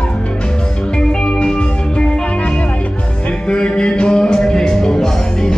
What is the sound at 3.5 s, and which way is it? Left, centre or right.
Music, centre.